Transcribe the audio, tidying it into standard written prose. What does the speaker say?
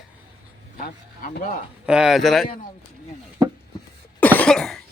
আমরা হ্যাঁ, যারা।